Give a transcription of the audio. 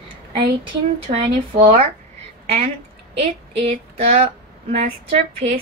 1824, and it is the masterpiece.